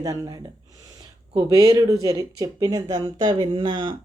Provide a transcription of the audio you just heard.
అన్నాడు. కుబేరుడు చెప్పినదంతా విన్న.